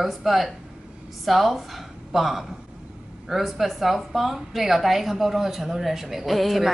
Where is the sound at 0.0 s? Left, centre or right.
Centre.